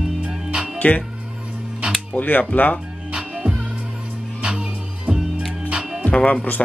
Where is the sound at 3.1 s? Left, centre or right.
Right.